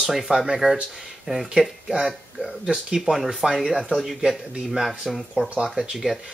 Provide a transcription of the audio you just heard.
25 megahertz, and then just keep on refining it until you get the maximum core clock that you get.